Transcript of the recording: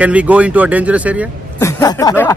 Can we go into a dangerous area? No?